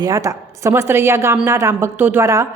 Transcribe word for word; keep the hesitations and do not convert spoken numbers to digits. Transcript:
હતા. સમસ્ત રૈયા ગામના રામભક્તો દ્વારા.